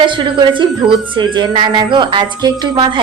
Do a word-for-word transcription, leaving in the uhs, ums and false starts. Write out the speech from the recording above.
শুরু করেছি ভূত সেজে। না না গো, আজকে একটু মাথায়।